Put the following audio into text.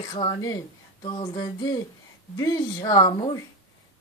Kanı doldurdu. Bir çamur.